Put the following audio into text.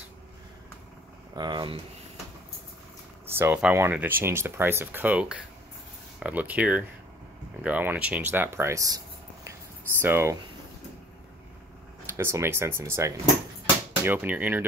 So if I wanted to change the price of Coke, I'd look here and go, I want to change that price. So this will make sense in a second. You open your inner